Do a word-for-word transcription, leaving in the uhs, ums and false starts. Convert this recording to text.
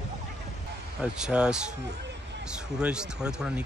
अच्छा, सूरज थोड़ा थोड़ा।